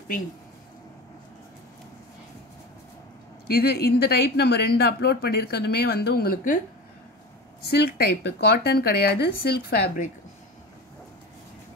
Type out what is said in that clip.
இது இந்த டைப் நம்ம ரெண்டு அப்லோட் பண்ணியிருக்கிறதுமே வந்து உங்களுக்கு silk type, cotton கிடையாது, சில்க் ஃபேப்ரிக்.